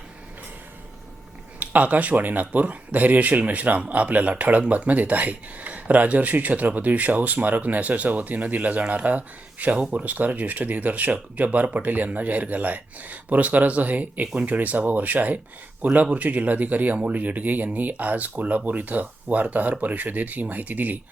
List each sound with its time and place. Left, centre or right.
1.5 s speech: right